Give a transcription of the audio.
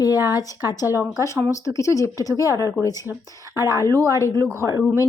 পেঁয়াজ, কাঁচা লঙ্কা সমস্ত কিছু জেপ্টো থেকে অর্ডার করেছিলাম। আর আলু আর এগুলো ঘর রুমে।